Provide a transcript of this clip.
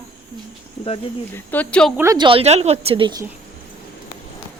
দরজা দিয়ে দে। তোর চোখগুলো জল জল করছে দেখি।